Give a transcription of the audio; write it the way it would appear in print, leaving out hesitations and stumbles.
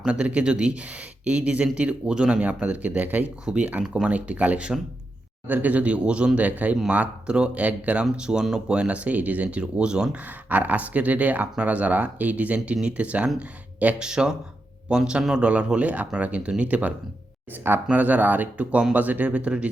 আপনাদেরকে যদি এই ডিজাইনটির ওজন আমি আপনাদেরকে দেখাই, খুবই আনকমন একটি কালেকশন। আপনাদেরকে যদি ওজন দেখাই, মাত্র 1 গ্রাম 54 পয়েন্ট আছে এই ডিজাইনটির ওজন। আর আজকের রেটে আপনারা যারা এই ডিজাইনটি নিতে চান, $155 হলে আপনারা কিন্তু নিতে পারবেন। আপনারা যারা আর একটু কম বাজেটের ভেতরে।